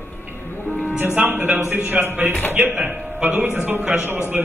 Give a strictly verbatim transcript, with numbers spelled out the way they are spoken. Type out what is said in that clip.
Тем самым, когда вы в следующий раз попадете в гетто, подумайте, насколько хорошо вас ловит.